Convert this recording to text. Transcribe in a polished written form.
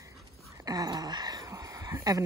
I have